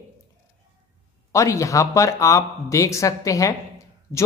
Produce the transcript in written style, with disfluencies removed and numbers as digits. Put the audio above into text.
और यहाँ पर आप देख सकते हैं जो